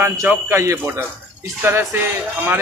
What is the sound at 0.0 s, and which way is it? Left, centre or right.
Speech, right.